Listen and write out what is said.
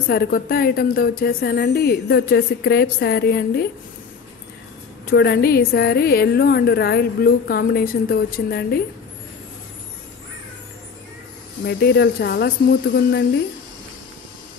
సరికొత్త ఐటెంతో వచ్చేసానండి. ఇది వచ్చేసి క్రేప్ శారీ అండి. చూడండి, ఈ sari yellow and royal blue కాంబినేషన్తో వచ్చిందండి. మెటీరియల్ చాలా స్మూత్గా ఉందండి.